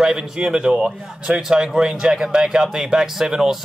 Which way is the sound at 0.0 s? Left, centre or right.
Centre.